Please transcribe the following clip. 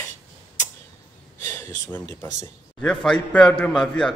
Je suis même dépassé. J'ai failli perdre ma vie à